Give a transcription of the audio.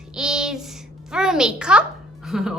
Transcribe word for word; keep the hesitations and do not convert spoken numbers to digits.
Is full makeup?